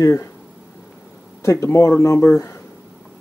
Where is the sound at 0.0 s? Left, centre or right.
Left.